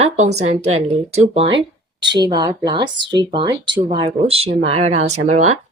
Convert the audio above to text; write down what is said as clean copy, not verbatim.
ပုံစံအတွက်လေး2.3 bar plus 3.2 bar ကိုရှင်းပါ။အဲ့တော့ဒါကိုဆရာမတို့က